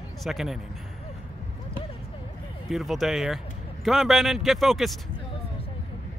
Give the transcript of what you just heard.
Second inning. Beautiful day here. Come on, Brandon, get focused.